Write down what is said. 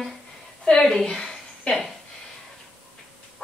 30. Good.